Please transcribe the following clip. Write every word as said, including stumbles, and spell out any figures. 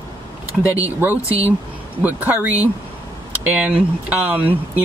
that eat roti with curry and, um, you